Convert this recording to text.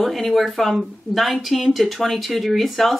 Anywhere from 19 to 22 degrees Celsius.